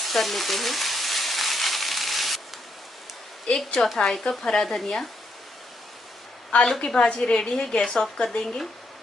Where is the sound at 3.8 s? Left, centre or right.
Left.